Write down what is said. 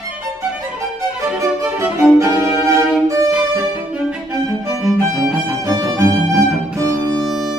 (no speech)